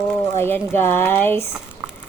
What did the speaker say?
Ayan guys.